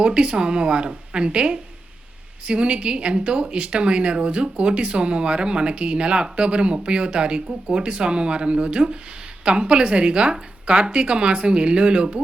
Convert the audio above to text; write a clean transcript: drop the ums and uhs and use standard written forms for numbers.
కోటి సోమవారం అంటే శివునికి ఎంతో ఇష్టమైన రోజు కోటి సోమవారం. మనకి ఈ నెల అక్టోబర్ 30వ తారీఖు కోటి సోమవారం రోజు కంపల్సరిగా కార్తీక మాసం వెళ్ళేలోపు.